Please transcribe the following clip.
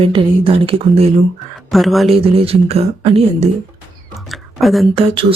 వెంటనే దానికి కుందేలు పర్వాలేదులే జింక అని అంది. అదంతా.